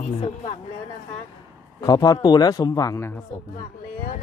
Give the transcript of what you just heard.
สมหวังแล้วนะคะ ขอพรปู่แล้วสมหวังนะครับผม สมหวังแล้ว